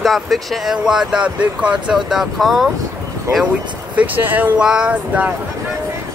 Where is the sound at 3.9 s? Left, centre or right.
Right.